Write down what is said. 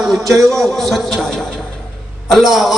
چيو آهي اهو سچ آهي. الله.